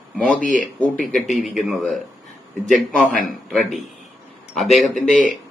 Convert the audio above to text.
മോദിയെ പൂട്ടിക്കെട്ടിയിരിക്കുന്നത് ജഗ്മോഹൻ റെഡ്ഡി. അദ്ദേഹത്തിന്റെ